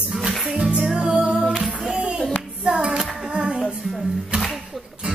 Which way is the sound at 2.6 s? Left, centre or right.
Right.